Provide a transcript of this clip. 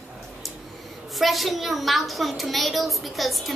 Freshen your mouth from tomatoes because